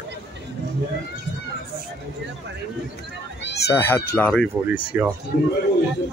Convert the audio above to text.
ساحة la Révolution.